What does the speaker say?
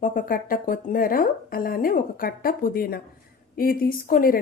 ఒక కట్ట కొత్తిమీర, అలానే ఒక కట్ట పుదీనా. ఇవి తీసుకొని.